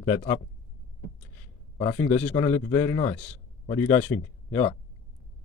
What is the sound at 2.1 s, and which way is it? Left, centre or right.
Speech, centre.